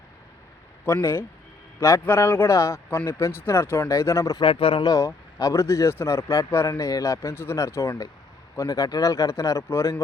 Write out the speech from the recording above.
కొన్ని ప్లాట్ఫారాలు కూడా కొన్ని పెంచుతున్నారు చూడండి. 5వ నెంబర్ ప్లాట్ఫారంలో అభివృద్ధి చేస్తున్నారు. ప్లాట్ఫారాన్ని ఇలా పెంచుతున్నారు చూడండి. కొన్ని కట్టడాలు కడుతున్నారు. ఫ్లోరింగ్.